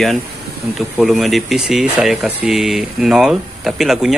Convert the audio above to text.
Untuk volume di PC saya kasih 0, tapi lagunya